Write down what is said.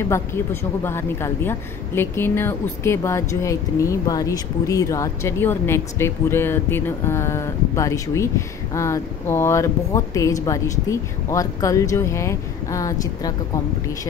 बाकी के पशुओं को बाहर निकाल दिया। लेकिन उसके बाद जो है इतनी बारिश पूरी रात चली और नेक्स्ट डे पूरे दिन बारिश हुई और बहुत तेज़ बारिश थी। और कल जो है चित्रा का कंपटीशन।